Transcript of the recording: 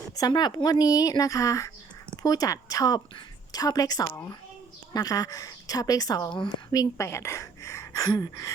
สำหรับงวดนี้นะคะ ผู้จัดชอบเลข2นะคะ ชอบเลข2วิ่ง8